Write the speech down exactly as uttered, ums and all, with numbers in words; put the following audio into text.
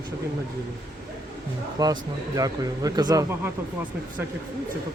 Щоб він надійний. М, Класно, дякую. Ви казали. Дуже багато класних всяких функцій.